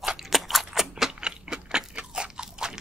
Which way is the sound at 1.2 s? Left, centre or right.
Centre.